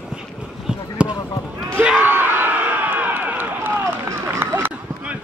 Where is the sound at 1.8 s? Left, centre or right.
Right.